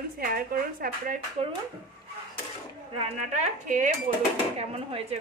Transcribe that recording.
Share করুন, subscribe করুন। রান্নাটা খেয়ে বলুন কেমন হয়েছে।